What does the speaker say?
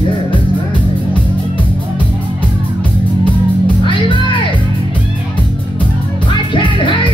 Yeah, that's nice. Are you ready? I can't hear.